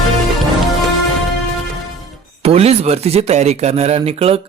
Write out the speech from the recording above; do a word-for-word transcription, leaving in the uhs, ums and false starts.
Police भरतीची तयारी करणाऱ्या निकळक.